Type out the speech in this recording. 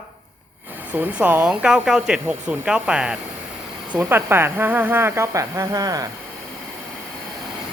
029976098 0885559855